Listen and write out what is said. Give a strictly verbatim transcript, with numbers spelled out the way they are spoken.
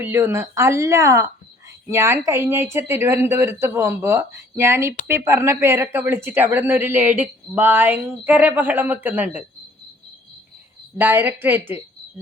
പുല്ലൂന്ന്. അല്ല, ഞാൻ കഴിഞ്ഞ ആഴ്ച തിരുവനന്തപുരത്ത് പോകുമ്പോൾ ഞാൻ ഇപ്പം ഈ പറഞ്ഞ പേരൊക്കെ വിളിച്ചിട്ട് അവിടെ നിന്ന് ഒരു ലേഡി ഭയങ്കര ബഹളം വെക്കുന്നുണ്ട്. ഡയറക്ടറേറ്റ്.